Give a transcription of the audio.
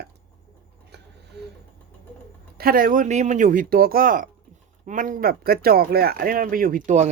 ถ้า driver นี้มันอยู่ผิดตัวก็ มันแบบกระจอกเลยอะอันนี้มันไปอยู่ผิดตัวไง